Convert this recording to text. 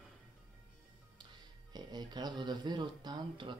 È calato davvero tanto la